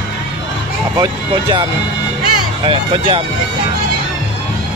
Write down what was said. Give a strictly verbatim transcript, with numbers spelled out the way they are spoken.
Apa pojam? Eh, pojam.